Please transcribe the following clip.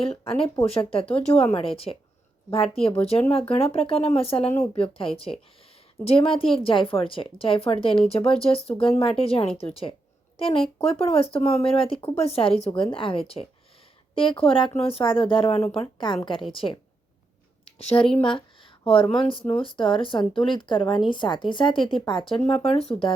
અને પોષક તત્વો જોવા મળે છે. ભારતીય ભોજનમાં ઘણા પ્રકારના મસાલાનો ઉપયોગ થાય છે, જેમાંથી એક જાયફળ છે. જાયફળ તેની જબરજસ્ત સુગંધ માટે જાણીતું છે. તેને કોઈપણ વસ્તુમાં ઉમેરવાથી ખૂબ જ સારી સુગંધ આવે છે. તે ખોરાકનો સ્વાદ વધારવાનું પણ કામ કરે છે. શરીરમાં હોર્મોન્સનું સ્તર સંતુલિત કરવાની સાથે સાથે તે પાચનમાં પણ સુધારો.